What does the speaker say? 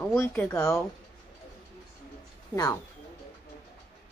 A week ago. No.